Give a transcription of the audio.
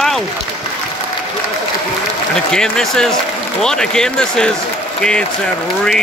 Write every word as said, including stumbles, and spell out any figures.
And again this is, what again this is. Gateshead really.